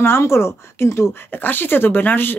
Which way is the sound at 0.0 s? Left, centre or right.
Left.